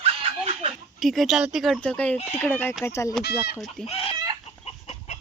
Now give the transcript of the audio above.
ठीक आहे, चला तिकडचं काय, तिकडं काय काय चाललंय ते दाखवते.